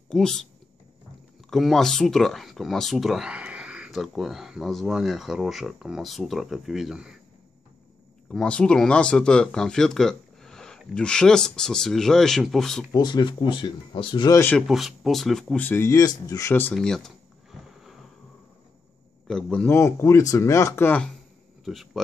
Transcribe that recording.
Вкус Камасутра. Камасутра. Такое название хорошее. Камасутра, как видим. Камасутра у нас это конфетка Дюшес с освежающим послевкусием. Освежающее послевкусие есть, дюшеса нет. Как бы, но курица мягко, то есть.